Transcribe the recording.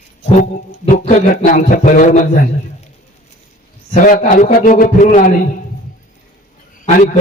खूप दुःखद घटना आमच्या परिवारामध्ये झाली. सगळा तालुका दोघं फिरून आले आणि.